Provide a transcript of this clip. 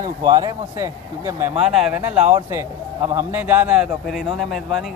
उठवा रहे हैं मुझसे, क्योंकि मेहमान आए हुए ना लाहौर से, अब हमने जाना है तो फिर इन्होंने मेज़बानी।